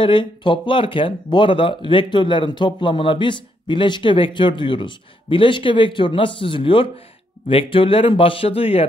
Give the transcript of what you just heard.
Toplarken bu arada vektörlerin toplamına biz bileşke vektör diyoruz. Bileşke vektör nasıl çiziliyor? Vektörlerin başladığı yer.